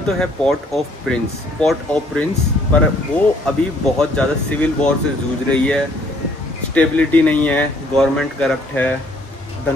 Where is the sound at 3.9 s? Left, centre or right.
Centre.